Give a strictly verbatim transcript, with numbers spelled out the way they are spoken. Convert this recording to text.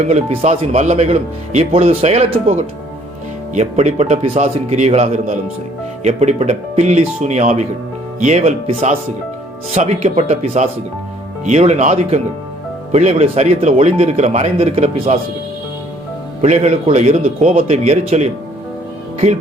பிசாசின் வல்லமைகளும் இப்பொழுது செயலற்று போகட்டும். எப்படிப்பட்ட பிசாசின் கிரியைகளாக இருந்தாலும் சரி, எப்படிப்பட்ட பில்லி சூனி ஆவிகள், ஏவல் பிசாசுகள், சபிக்கப்பட்ட பிசாசுகள், இருளின் ஆதிக்கங்கள், பிள்ளைகளுடைய சரீரத்தில் ஒளிந்திருக்கிற மறைந்திருக்கிற பிசாசுகள், பிள்ளைகளுக்குள்ள இருந்து கோபத்தையும் எரிச்சலையும் கீழ்.